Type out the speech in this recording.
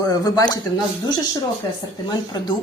Ви бачите, у нас дуже широкий асортимент продуктів.